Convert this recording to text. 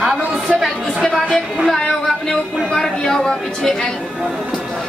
अब उससे पहले, उसके बाद एक पुल आया होगा, आपने वो पुल पार किया होगा पीछे एल।